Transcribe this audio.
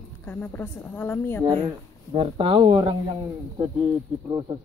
Karena proses alami ya, Pak ya. Biar tahu orang yang jadi diproses.